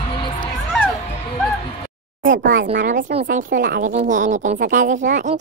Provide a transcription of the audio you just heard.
Pause, mara ngoba isilungu sangihlula, I didn't hear anything. So guys, if you're